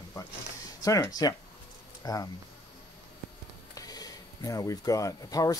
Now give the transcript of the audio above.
But so anyways, yeah. Now we've got a power